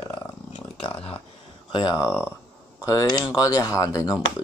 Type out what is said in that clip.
啦，唔會加太。佢應該啲限定都唔會。